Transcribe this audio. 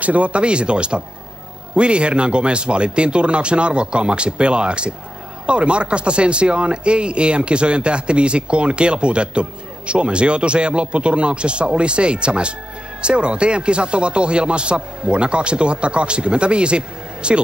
2015. Willy Hernangomez valittiin turnauksen arvokkaammaksi pelaajaksi. Lauri Markkasta sen sijaan ei EM-kisojen tähtiviisikkoon kelpuutettu. Suomen sijoitus EM-lopputurnauksessa oli 7. Seuraavat EM-kisat ovat ohjelmassa vuonna 2025. Silloin.